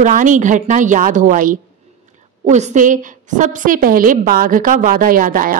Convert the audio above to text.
पुरानी घटना याद हो आई। उससे सबसे पहले बाघ का वादा याद आया।